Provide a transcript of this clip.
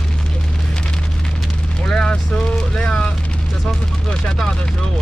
我来时候来在超市门口下大的时候，我。